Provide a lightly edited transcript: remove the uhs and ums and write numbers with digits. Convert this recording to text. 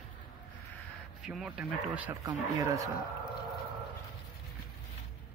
Few more tomatoes have come here as well.